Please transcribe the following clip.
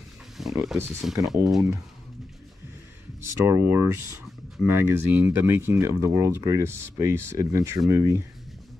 I don't know what this is, some kind of old Star Wars magazine, The Making of the World's Greatest Space Adventure Movie.